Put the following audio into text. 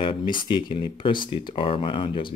Had mistakenly pressed it or my hand just